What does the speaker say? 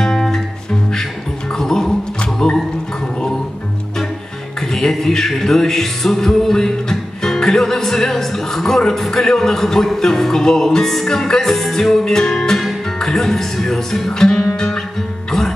Жил-был клоун, клоун, клоун, клей афиши, дождь сутулый, клены в звездах, город в кленах, будто в клоунском костюме. Клены в звездах, город.